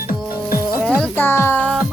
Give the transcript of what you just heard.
Po. Welcome.